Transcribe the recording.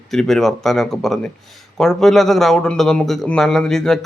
ഒത്തിരി പേര് വർത്താനമൊക്കെ പറഞ്ഞ് കുഴപ്പമില്ലാത്ത ക്രൗഡുണ്ട്. നമുക്ക് നല്ല രീതിയിൽ.